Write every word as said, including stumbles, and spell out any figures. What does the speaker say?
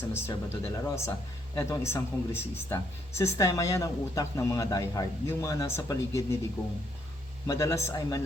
Mister Bato de la Rosa, etong isang kongresista. Sistema yan ang utak ng mga diehard, yung mga nasa paligid ni Digong. Madalas ay man.